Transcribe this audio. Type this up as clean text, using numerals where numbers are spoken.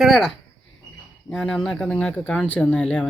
എടാ, ഞാൻ അന്നൊക്കെ നിങ്ങൾക്ക് കാണിച്ചു തന്നതല്ലേ.